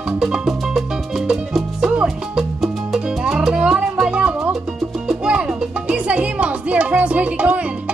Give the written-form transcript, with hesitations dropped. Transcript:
Sube. Carnaval en Bayamo. Bueno, y seguimos, dear friends, we keep going.